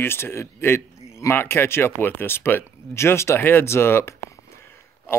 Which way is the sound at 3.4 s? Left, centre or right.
Left.